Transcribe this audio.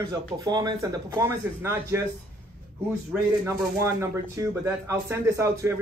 Of performance, and the performance is not just who's rated number one, number two, but that I'll send this out to everybody.